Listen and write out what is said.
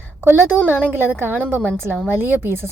കൊല്ലത്തു നിന്നാണെങ്കിൽ അത് കാണുമ്പോൾ മനസ്സിലാവും വലിയ പീസസ്.